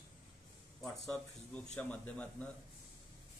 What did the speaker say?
WhatsApp, फेसबुकच्या माध्यमातून.